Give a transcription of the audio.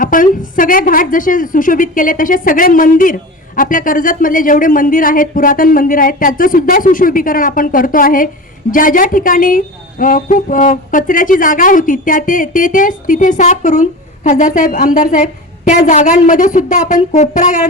आपण सगळे घाट जसे सुशोभित केले तसे सगळे मंदिर, आपल्या कर्जतमधले जेवढे मंदिर आहेत, पुरातन मंदिर आहेत, त्याचं सुद्धा सुशोभीकरण आपण करतो आहे. ज्या ज्या ठिकाणी खूप कचऱ्याची जागा होती त्या ते ते ते तिथे साफ करून खासदार साहेब, आमदार साहेब, त्या जागांमध्ये सुद्धा आपण कोपरा.